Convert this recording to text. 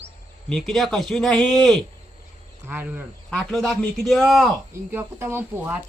મેકી દો, કશું નહીં. હારું હેડો. આટલો દાગ મેકી દો. એમ કહો કે તમે પોહા.